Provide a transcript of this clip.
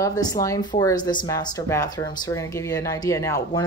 Love this line for is this master bathroom. So we're going to give you an idea. Now, one